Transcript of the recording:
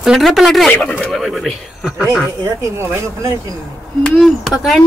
पलट रे, पलट रे। अरे, इधर की मोबाइल उठाना रे। पकड़।